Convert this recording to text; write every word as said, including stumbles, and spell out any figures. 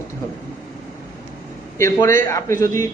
হবে। এরপরে আপনি যদি